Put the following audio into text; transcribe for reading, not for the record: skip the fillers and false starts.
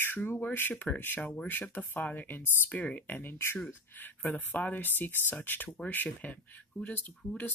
True worshipers shall worship the Father in spirit and in truth, for the Father seeks such to worship him. Who does